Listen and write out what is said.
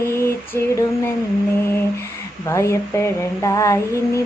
നയിച്ചിടുമെന്നേ. ഭയപ്പെടേണ്ട ഇനി.